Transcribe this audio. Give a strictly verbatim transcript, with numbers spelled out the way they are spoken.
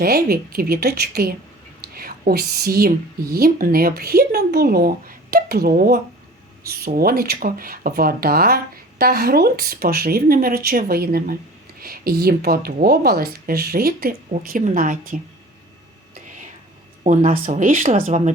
Квіточки. Усім їм необхідно було тепло, сонечко, вода та ґрунт з поживними речовинами. Їм подобалось жити у кімнаті. У нас вийшла з вами.